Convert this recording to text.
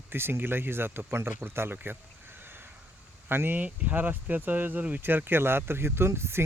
सिंगीलाही जातो पंढरपूर तालुक्यात. आणि ह्या रस्त्याचा जर विचार केला तर इथून.